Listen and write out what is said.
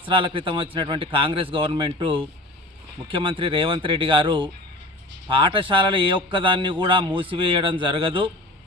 సంవత్సరాల క్రితం వచ్చినటువంటి కాంగ్రెస్ గవర్నమెంటు ముఖ్యమంత్రి రేవంత్ రెడ్డి గారు పాఠశాలలు ఏ ఒక్కదాన్ని కూడా మూసివేయడం జరగదు.